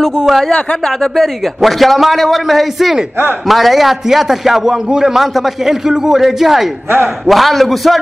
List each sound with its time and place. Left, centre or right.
0.5 s speech: left
0.8 s a man's voice: centre
5.2 s a man's voice: centre